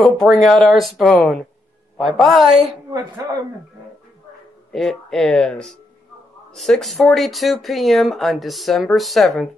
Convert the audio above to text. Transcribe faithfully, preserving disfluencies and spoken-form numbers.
We'll bring out our spoon. Bye-bye. What time is it? It is six forty-two p m on December seventh.